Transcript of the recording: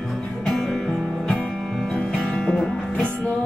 Вот и снова.